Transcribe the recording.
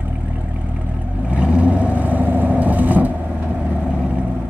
(no speech)